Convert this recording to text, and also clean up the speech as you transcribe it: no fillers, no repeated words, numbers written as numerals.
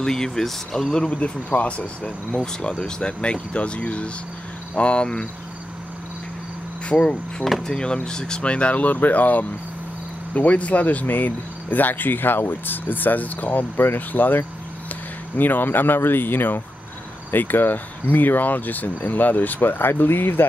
Believe is a little bit different process than most leathers that Nike does uses. Before we continue, let me just explain that a little bit. The way this leather is made is actually how it says it's called burnished leather. You know, I'm not really, you know, like a meteorologist in leathers, but I believe that.